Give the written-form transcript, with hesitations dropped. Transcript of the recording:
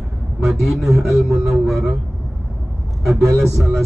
Madinah Al-Munawwarah adalah salah